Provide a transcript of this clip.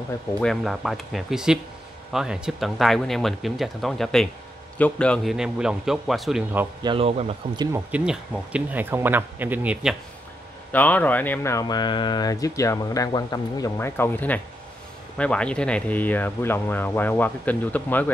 Phải phụ em là 30.000 phí ship. Có hàng ship tận tay của anh em mình, kiểm tra thanh toán trả tiền. Chốt đơn thì anh em vui lòng chốt qua số điện thoại Zalo của em là 0919 nha, 192035, em doanh nghiệp nha. Đó rồi anh em nào mà trước giờ mà đang quan tâm những dòng máy câu như thế này, máy bãi như thế này thì vui lòng qua cái kênh YouTube mới của.